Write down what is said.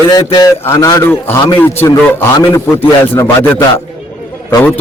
ఏదైతే ఆనాడు హామీ ఇచ్చిండ్రో హామీని పూర్తి చేయాల్సిన బాధ్యత ప్రభుత్వం.